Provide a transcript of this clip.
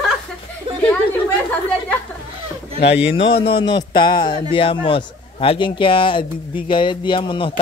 Allí no está, digamos, alguien que diga, digamos, no está.